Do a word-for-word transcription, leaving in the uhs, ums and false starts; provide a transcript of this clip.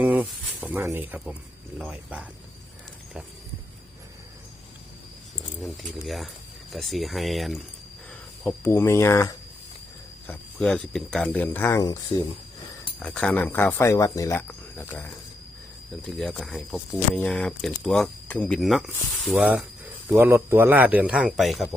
ประมาณนี้ครับผมร้อยบาท ครับ ส่วนเงินที่เหลือก็สิให้อัน พ่อปู่แม่ย่า ครับเพื่อที่เป็นการเดินทางซื้อ อ่าค่าน้ำค่าไฟวัดนี่แหละแล้วก็ เงินที่เหลือก็ให้พ่อปู่แม่ย่าเป็นตั๋วเครื่องบินเนาะตั๋วตั๋วรถตั๋วล่าเดินทางไปครับผม